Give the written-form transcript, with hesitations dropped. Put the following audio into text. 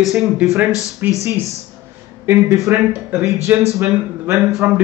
Facing different species in different regions, when from